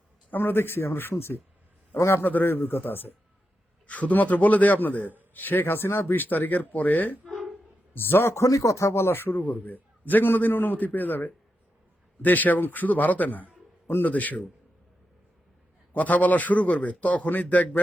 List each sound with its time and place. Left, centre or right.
0.3 s a man's voice: left
2.0 s speech: left
2.2 s a man's voice: left
3.8 s speech: left
7.3 s a sound: centre
7.9 s a man's voice: left
8.4 s speech: left
9.4 s a man's voice: left
15.9 s speech: left